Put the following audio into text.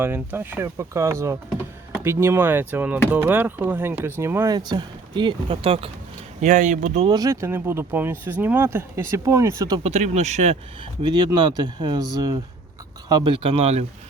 Вінта, що я показував. Піднімається вона доверху, легенько знімається. І отак я її буду ложити, не буду повністю знімати. Якщо повністю, то потрібно ще від'єднати з кабель каналів.